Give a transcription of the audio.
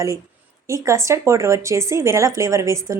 ఈ custard powder వచ్చేసి vanilla flavour వేస్తున్నాను.